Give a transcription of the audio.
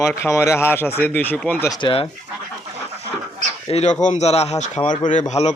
আমার খামারে হাঁস আছে 250টা। এইরকম যারা হাঁস খামার করে ভালো।